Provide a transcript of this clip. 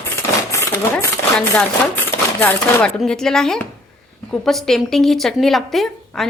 तर बघा, छान जाडसर जाडसर वाटून घेतलेलं आहे. खूपच टेम्पटिंग ही चटणी लागते आणि.